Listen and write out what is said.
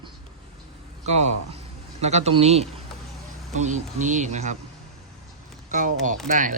ก็แล้วก็ตรงนี้ ตรงนี้อีกนะครับ ก็เอาออกได้